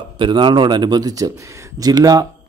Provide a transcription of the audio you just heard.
പെരുന്നാളിനോടനുബന്ധിച്ച് ജില്ലാ